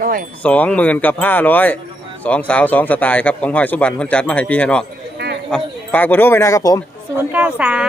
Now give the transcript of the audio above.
ร้อย 20,000กับ500สองสาวสองสไตล์ครับของห้อยสุบรรณเพิ่นจัดมาให้พี่ให้น้อง ค่ะ เอาฝากเบอร์โทรไปนะครับผม 093